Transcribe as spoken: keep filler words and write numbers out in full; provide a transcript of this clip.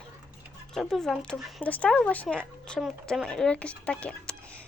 Żeby wam tu. Dostałam właśnie, czemu tutaj mają jakieś takie.